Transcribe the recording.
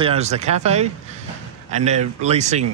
Owns the cafe, and they're leasing.